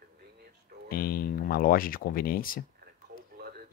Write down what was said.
em uma loja de conveniência.